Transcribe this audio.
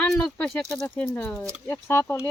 આનો જ પછી કદાચ એને એક સાતો લે.